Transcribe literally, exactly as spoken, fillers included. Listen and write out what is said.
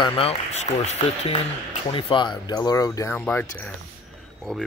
Timeout. Scores fifteen twenty-five. Del Oro down by ten. We'll be